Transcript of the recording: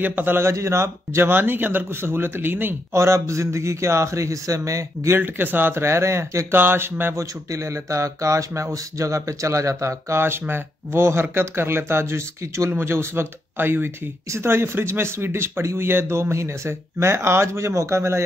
ये पता लगा जी जनाब जवानी के अंदर कुछ सहूलत ली नहीं और अब जिंदगी के आखिरी हिस्से में गिल्ट के साथ रह रहे हैं कि काश मैं वो छुट्टी ले लेता, काश मैं उस जगह पे चला जाता, काश मैं वो हरकत कर लेता जिसकी चुल मुझे उस वक्त आई हुई थी। इसी तरह ये फ्रिज में स्वीट डिश पड़ी हुई है 2 महीने से। मैं आज मुझे मौका मिला।